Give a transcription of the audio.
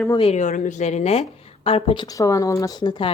Veriyorum üzerine. Arpacık soğan olmasını tercih.